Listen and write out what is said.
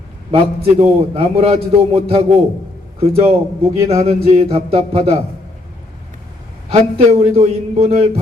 막지도 나무라지도 못하고 그저 묵인하는지 답답하다. 한때 우리도 인분을